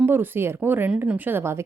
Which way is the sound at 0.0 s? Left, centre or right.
Right.